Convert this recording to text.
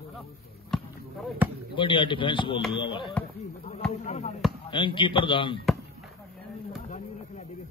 बढ़िया डिफेंस बोल दूंगा भाई एंकी प्रधान।